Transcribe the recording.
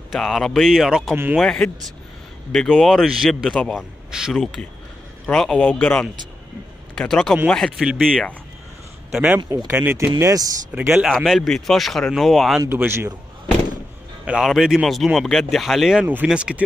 عربية رقم واحد بجوار الجيب طبعا الشروكي أو الجراند، كانت رقم واحد في البيع، تمام. وكانت الناس رجال أعمال بيتفشخر ان هو عنده باجيرو. العربية دي مظلومة بجد حاليا، وفي ناس كتير.